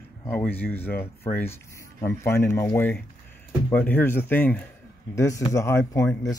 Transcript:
I always use a phrase, I'm finding my way. But here's the thing. This is a high point. This